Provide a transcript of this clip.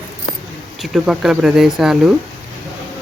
చుట్టుపక్కల ప్రదేశాలు.